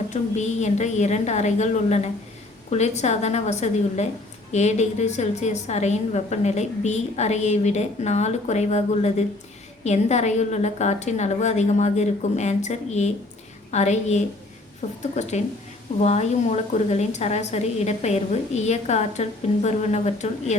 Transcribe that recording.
மற்றும் பி என்ற இரண்டு அறைகள் உள்ளன. குளிர்சாதன வசதியுள்ள ஏ டிகிரி செல்சியஸ் அறையின் வெப்பநிலை பி அறையை விட 4 குறைவாக உள்ளது. எந்த அறையிலுள்ள காற்றின் அளவு அதிகமாக இருக்கும்? ஆன்சர் ஏ, அறை ஏ. ஃபிஃப்த் கொஸ்டின், வாயு மூலக்கூறுகளின் சராசரி இடப்பெயர்வு இயக்க ஆற்றல் பின்வருவனவற்றுள்.